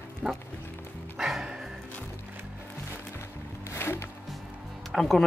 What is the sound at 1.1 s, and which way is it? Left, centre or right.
Music, centre.